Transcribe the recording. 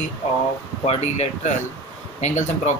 Of quadrilateral, angles and.